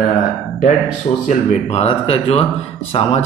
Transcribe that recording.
Dead social weight, Bharat का जो सामाजिक।